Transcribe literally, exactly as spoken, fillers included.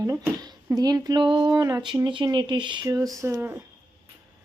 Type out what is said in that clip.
దీంట్లో నా చిన్ని చిన్ని టిష్యూస్.